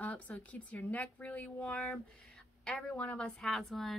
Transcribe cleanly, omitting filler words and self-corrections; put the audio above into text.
Up, so it keeps your neck really warm. Every one of us has one.